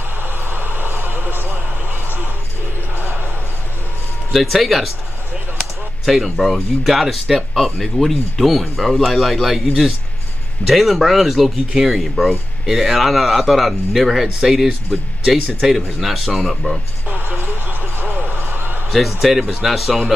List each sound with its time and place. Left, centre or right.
0.2 s vehicle: right
3.0 s basketball bounce: right
4.3 s speech: centre
17.1 s music: right
18.3 s a sound: right
18.9 s speech: centre